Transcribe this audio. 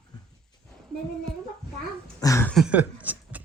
Memelere bak lan.